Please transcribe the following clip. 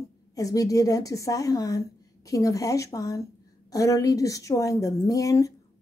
as we did unto Sihon, king of Heshbon, utterly destroying the men,